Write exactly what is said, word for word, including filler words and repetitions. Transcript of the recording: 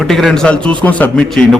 ఒకటికి రెండు సార్లు చూసుకొని సబ్మిట్ చేయండి.